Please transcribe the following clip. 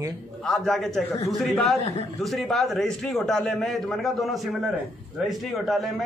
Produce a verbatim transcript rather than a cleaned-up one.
आप जाके चेक करो। दूसरी बात दूसरी बात रजिस्ट्री घोटाले में, तो मैंने कहा दोनों सिमिलर हैं, रजिस्ट्री घोटाले में।